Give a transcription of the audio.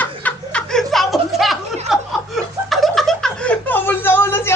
Sabon sa ulo! Sabon sa ulo si.